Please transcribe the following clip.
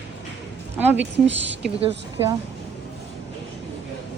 Ama bitmiş gibi gözüküyor.